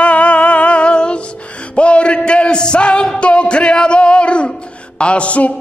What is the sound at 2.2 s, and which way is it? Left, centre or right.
Music, centre.